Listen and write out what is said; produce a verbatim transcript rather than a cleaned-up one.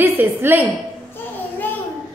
This is Linh. This is Linh.